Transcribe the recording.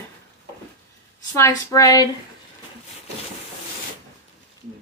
Sliced bread.